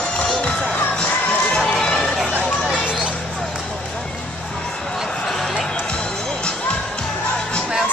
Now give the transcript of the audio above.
What was that? Live full of lick. Well.